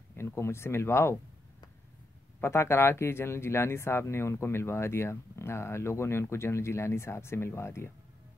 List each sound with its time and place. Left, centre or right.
0.1 s speech: left
2.4 s speech: left